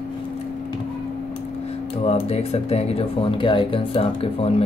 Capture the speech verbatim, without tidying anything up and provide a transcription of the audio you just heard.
तो आप देख सकते हैं कि जो फ़ोन के आइकन्स हैं आपके फ़ोन में।